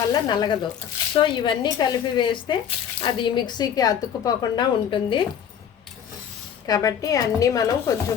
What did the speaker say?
వల్ల నలగదు. సో ఇవన్నీ కలిపి వేస్తే అది మిక్సీకి అతుక్కుపోకుండా ఉంటుంది. కాబట్టి అన్నీ మనం కొంచెం.